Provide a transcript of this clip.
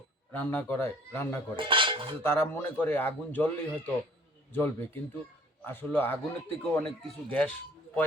রান্না করে। অথচ তারা মনে করে আগুন জ্বললেই হয়তো জ্বলবে, কিন্তু আসলে আগুনের থেকেও অনেক কিছু গ্যাস।